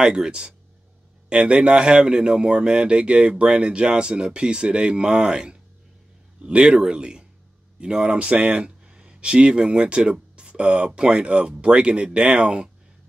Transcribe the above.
Migrants. And they not having it no more, man. They gave Brandon Johnson a piece of their mind. Literally. You know what I'm saying? She even went to the point of breaking it down.